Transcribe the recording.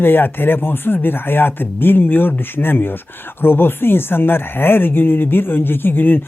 Veya telefonsuz bir hayatı bilmiyor, düşünemiyor. Robotsu insanlar her gününü bir önceki günün